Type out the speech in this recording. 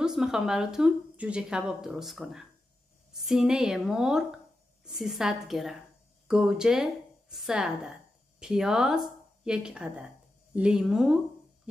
امروز می‌خوام براتون جوجه کباب درست کنم. سینه مرغ 300 گرم، گوجه 3 عدد، پیاز 1 عدد، لیمو.